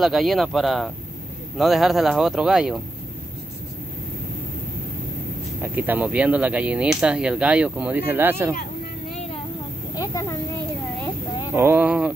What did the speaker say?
La gallina para no dejárselas a otro gallo. Aquí estamos viendo las gallinitas y el gallo, como dice Lázaro. Una negra, esta es la negra, esta era. Oh,